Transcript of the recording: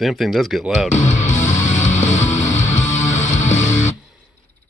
Damn thing does get loud.